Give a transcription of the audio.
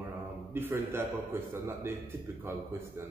Different type of question, not the typical question.